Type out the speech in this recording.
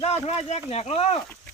થોડા જરાક નીકળો.